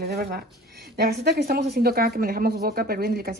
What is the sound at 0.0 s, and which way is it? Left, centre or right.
Speech, right.